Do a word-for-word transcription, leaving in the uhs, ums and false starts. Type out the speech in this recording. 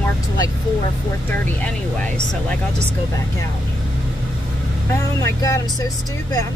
Work till like four, four thirty anyway, so like I'll just go back out. Oh my God, I'm so stupid. I'm